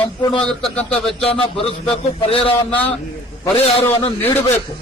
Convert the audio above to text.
ಸಂಪೂರ್ಣವಾಗಿರ್ತಕ್ಕಂಥ ವೆಚ್ಚವನ್ನ ಭರಿಸಬೇಕು, ಪರಿಹಾರವನ್ನ ನೀಡಬೇಕು.